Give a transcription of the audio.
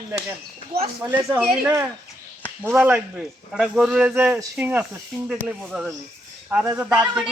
দেখেন, বলে তো হবে না, বোঝা লাগবে। একটা গরুর এই যে শিং আছে, শিং দেখলে বোঝা যাবে। আর এই যে দাঁত দেখলে।